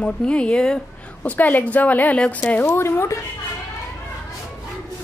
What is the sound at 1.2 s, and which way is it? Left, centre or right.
A woman's voice, left.